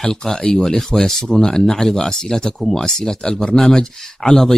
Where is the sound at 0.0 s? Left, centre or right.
Centre.